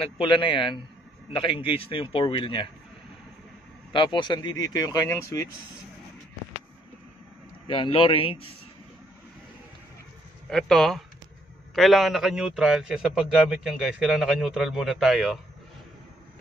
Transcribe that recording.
Nagpula na yan, naka-engage na yung four wheel niya. Tapos, andi dito yung kanyang switch. Yan, low range. Ito, kailangan naka-neutral siya sa paggamit niyan guys. Kailangan naka-neutral muna tayo.